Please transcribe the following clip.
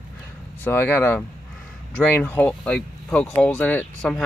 So I gotta drain hole, like poke holes in it somehow.